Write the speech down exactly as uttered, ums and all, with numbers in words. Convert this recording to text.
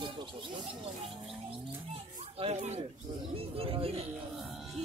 A ja ide.